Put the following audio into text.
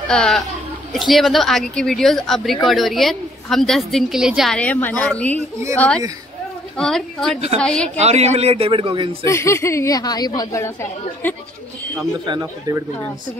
इसलिए मतलब आगे की वीडियोस अब रिकॉर्ड हो रही है। हम 10 दिन के लिए जा रहे हैं मनाली। और दिखाइए क्या। और ये मिली है डेविड गोगिन्स से। हाँ, ये बहुत बड़ा फैन है। I am the fan of David Goggins.